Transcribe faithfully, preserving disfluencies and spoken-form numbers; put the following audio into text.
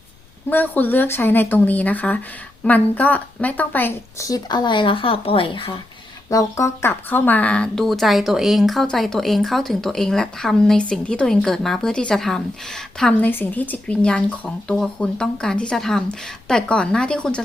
เมื่อคุณเลือกใช้ในตรงนี้นะคะ มันก็ไม่ต้องไปคิดอะไรแล้วค่ะ ปล่อยค่ะ เราก็กลับเข้ามาดูใจตัวเอง เข้าใจตัวเอง เข้าถึงตัวเอง และทำในสิ่งที่ตัวเองเกิดมาเพื่อที่จะทำ ทำในสิ่งที่จิตวิญญาณของตัวคุณต้องการที่จะทำ แต่ก่อนหน้าที่คุณจะ